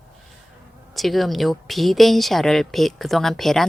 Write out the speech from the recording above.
지금 요 비덴샤를 그동안 베란다.